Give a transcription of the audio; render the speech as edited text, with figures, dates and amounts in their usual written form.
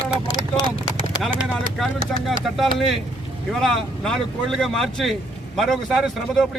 ప్రభుత్వం 44 కార్మిక సంఘ చట్టాలని ఇవాళ 4 కోళ్లుగా మార్చి మరొకసారి శ్రమ దోపిడీ.